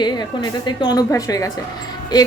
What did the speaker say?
এখন এটাতে একটু অনভ্যাস হয়ে গেছে।